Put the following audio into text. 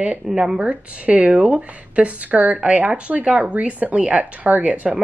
Number 2, the skirt I actually got recently at Target, so it